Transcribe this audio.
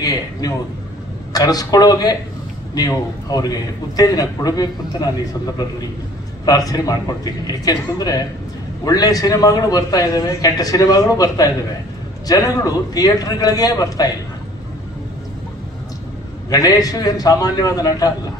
ನೀವು ಕರೆಸ್ಕೊಳ್ಳೋಗೆ ನೀವು ಅವರಿಗೆ ಉತ್ತೇಜನ ಕೊಡಬೇಕು ಅಂತ ನಾನು ಈ ಸಂದರ್ಭದಲ್ಲಿ ಪ್ರಾರ್ಥನೆ ಮಾಡ್ಕೊಳ್ತೀನಿ. ಏಕೆಂತಂದರೆ ಒಳ್ಳೆಯ ಸಿನಿಮಾಗಳು ಬರ್ತಾ ಇದ್ದಾವೆ, ಕೆಟ್ಟ ಸಿನಿಮಾಗಳು ಬರ್ತಾ ಇದ್ದಾವೆ, ಜನಗಳು ಥಿಯೇಟರ್ಗಳಿಗೆ ಬರ್ತಾ ಇಲ್ಲ. ಗಣೇಶ್ ಏನು ಸಾಮಾನ್ಯವಾದ ನಟ ಅಲ್ಲ.